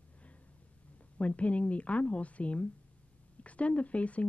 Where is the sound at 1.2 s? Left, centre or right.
Left.